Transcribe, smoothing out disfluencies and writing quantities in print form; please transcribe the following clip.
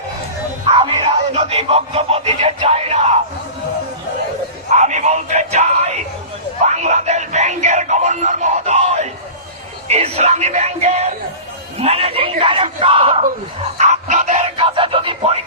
আমি রাজনৈতিক বক্তব্য দিতে চাই না। আমি বলতে চাই, বাংলাদেশ ব্যাংকের গভর্নর মহোদয়, ইসলামী ব্যাংকের ম্যানেজিং ডাইরেক্টর, আপনাদের কাছে যদি।